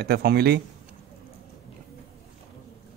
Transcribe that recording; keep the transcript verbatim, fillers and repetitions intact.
Formulae.